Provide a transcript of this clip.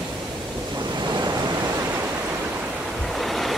(no speech)